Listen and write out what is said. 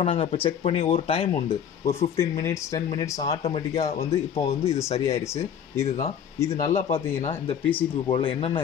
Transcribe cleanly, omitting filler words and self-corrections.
நாங்கள் இப்போ செக் பண்ணி ஒரு டைம் உண்டு, ஒரு 15 மினிட்ஸ் 10 மினிட்ஸ் ஆட்டோமேட்டிக்காக வந்து இப்போ வந்து இது சரியாயிருச்சு. இதுதான். இது நல்லா பார்த்தீங்கன்னா இந்த பிசிபி போர்டில் என்னென்ன.